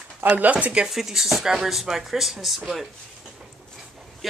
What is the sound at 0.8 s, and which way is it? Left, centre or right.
Speech, centre.